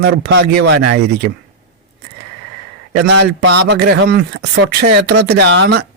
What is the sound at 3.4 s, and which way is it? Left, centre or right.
A man's voice, right.